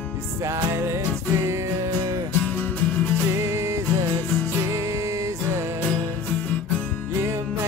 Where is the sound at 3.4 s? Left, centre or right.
Right.